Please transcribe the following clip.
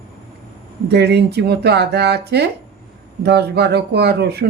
1.5 ইঞ্চি মতো আদা আছে, 10-12 কোয়া রসুন।